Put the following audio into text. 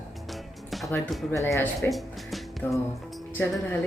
আবার দুপুরবেলায় আসবে। তো চলো তাহলে।